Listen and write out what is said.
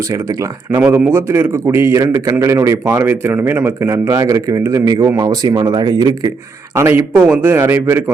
எடுத்துக்கலாம். நமது முகத்தில் இருக்கக்கூடிய இரண்டு கண்களினுடைய பார்வை திறனுமே நமக்கு நன்றாக இருக்க வேண்டியது மிகவும் அவசியமானதாக இருக்குது. ஆனால் இப்போ வந்து நிறைய பேருக்கு